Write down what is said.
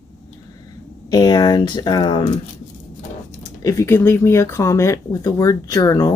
And if you can leave me a comment with the word journal.